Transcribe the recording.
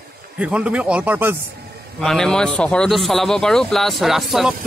সেইখন তুমি all purpose. মানে মই চহৰতো চলাব পাৰোঁ, প্লাছ ৰাস্তা। অলপ।